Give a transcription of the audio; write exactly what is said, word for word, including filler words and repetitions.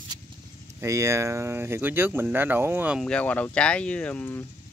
Thì thì có trước mình đã đổ ra qua đầu trái với.